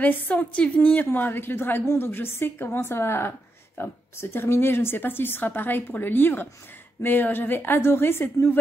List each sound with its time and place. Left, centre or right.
0.0 s a woman's voice: left